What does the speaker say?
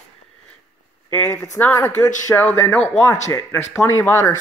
And if it's not a good show, then don't watch it. There's plenty of other